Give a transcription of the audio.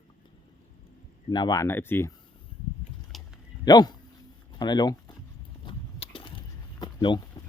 นาหวานนะ FC ลง ทำอะไรลง ลง